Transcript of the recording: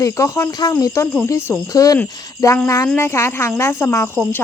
ก็ค่อนข้างมีต้นทุนที่สูงขึ้น ดังนั้นนะคะทางด้านสมาคมช